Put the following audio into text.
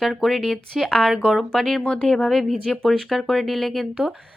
করে নিচ্ছি। আর গরম পানির মধ্যে এভাবে ভিজিয়ে পরিষ্কার করে নিলে কিন্তু